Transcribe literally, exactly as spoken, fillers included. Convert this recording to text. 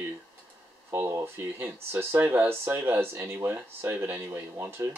Follow a few hints. So save as, save as anywhere, save it anywhere you want to.